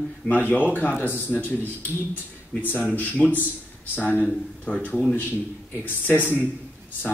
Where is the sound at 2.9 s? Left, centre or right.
Left.